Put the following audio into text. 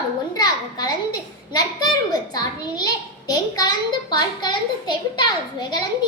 ஒன்றாக கலந்து நற்கரும்பு சாற்றினிலே தேன் கலந்து பால் கலந்து தெவிட்டாத சுவை கலந்து.